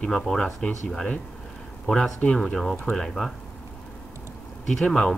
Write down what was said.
ဒီမှာ border setting ရှိပါတယ်။ Border setting ကိုကျွန်တော်ဖွင့်လိုက်ပါ။ဒီထက်မှာ